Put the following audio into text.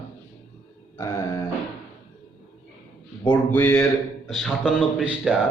Board বইয়ের 57 পৃষ্ঠার।